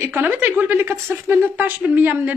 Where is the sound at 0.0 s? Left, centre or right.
Right.